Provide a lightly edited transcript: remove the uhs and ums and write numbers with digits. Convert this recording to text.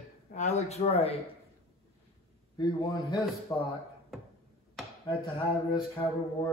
Alex Wright, who won his spot at the high risk, high reward.